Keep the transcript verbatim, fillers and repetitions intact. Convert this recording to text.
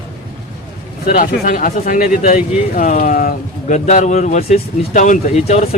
Sir, असं सांग असं सांगण्यात येत आहे की अं, गद्दार वर्सेस निष्ठावंत याच्यावर.